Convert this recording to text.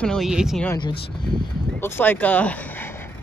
Definitely 1800s. Looks like.